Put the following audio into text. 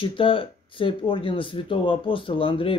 Щита цепь ордена святого апостола Андрея.